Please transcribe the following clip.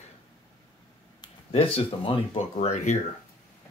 This is the money book right here.